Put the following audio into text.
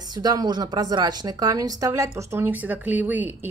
Сюда можно прозрачный камень вставлять, потому что у них всегда клеевые и